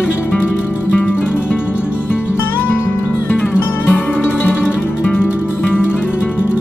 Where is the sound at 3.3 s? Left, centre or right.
Left.